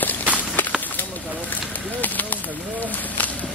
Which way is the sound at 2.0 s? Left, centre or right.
Left.